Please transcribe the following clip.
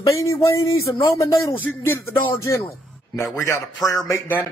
Beanie Weenies and Roman noodles you can get at the Dollar General. Now, we got a prayer meeting down at